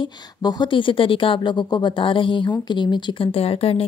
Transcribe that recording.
बहुत ईजी तरीका आप लोगों को बता रही हूँ क्रीमी चिकन तैयार करने।